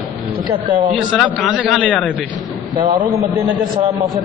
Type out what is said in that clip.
तो क्या ये शराब कहाँ से कहाँ ले जा रहे थे? त्योहारों के मद्देनजर शराब माफिया।